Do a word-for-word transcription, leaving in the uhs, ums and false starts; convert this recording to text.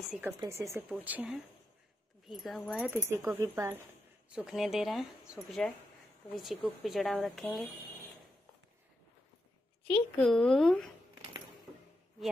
इसी कपड़े से इसे पोछे हैं, तो भीगा हुआ है, तो इसी को भी बाल सूखने दे रहे हैं, सूख जाए तो भी चीकू को पिंजड़ा में रखेंगे। चीकू।